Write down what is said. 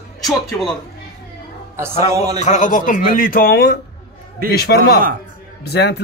Чётко bo'ladi. Assalomu alaykum. Qoraqalpoqning milliy taomi beshbarmoq. Bizning.